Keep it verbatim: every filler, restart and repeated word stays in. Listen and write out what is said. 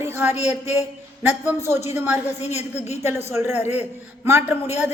ஹாரியர்த்தே நத்வம் சோச்சிது மார்கசின்னு எதுக்கு கீதையில சொல்றாரு? மாற்ற முடியாது.